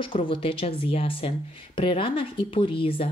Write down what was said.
Кровотечах з ясен, при ранах і порізах.